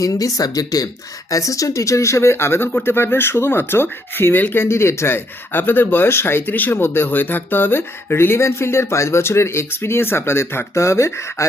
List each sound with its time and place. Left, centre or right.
0.0 s speech: left